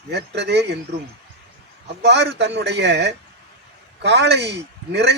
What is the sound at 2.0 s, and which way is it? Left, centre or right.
A man's voice, right.